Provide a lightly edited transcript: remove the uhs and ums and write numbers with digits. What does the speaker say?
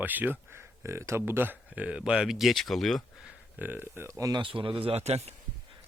Başlıyor. Tabi bu da bayağı bir geç kalıyor. Ondan sonra da zaten.